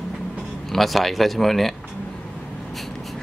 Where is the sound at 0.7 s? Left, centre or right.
Centre.